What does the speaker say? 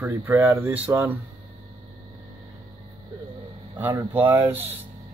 Pretty proud of this one. 100 players.